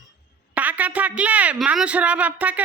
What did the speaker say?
টাকা থাকলে মানুষের অভাব থাকে।